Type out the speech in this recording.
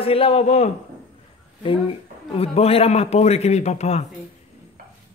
Vacilaba vos. Vos eras más pobre que mi papá. Sí.